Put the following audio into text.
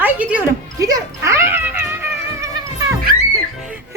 Ay gidiyorum. Gidiyorum. Aa!